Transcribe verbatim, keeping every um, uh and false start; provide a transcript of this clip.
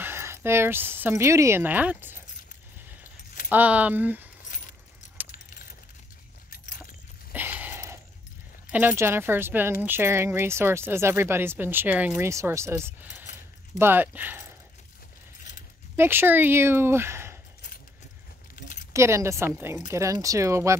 There's some beauty in that. Um, I know Jennifer's been sharing resources. Everybody's been sharing resources, but make sure you get into something. Get into a web.